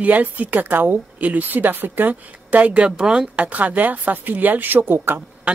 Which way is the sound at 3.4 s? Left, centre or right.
Right.